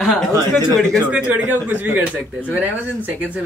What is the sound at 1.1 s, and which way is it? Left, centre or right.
Speech, centre.